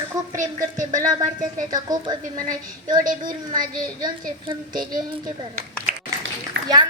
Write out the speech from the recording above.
खूप प्रेम करते. मला भारतीय असल्याचा खूप अभिमान आहे. एवढे बोलून माझे दोन शब्द संपते. जय हिंद, जय भारत. या.